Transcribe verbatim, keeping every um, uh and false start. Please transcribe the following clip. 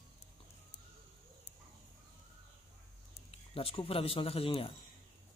लाथिख'फोरा बेसेबां जाखो जोंनिया?